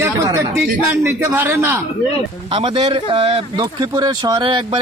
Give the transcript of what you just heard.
Treatment নিতে পারে না। আমাদের লক্ষ্মীপুরের শহরে একবার।